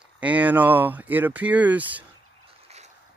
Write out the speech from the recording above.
And it appears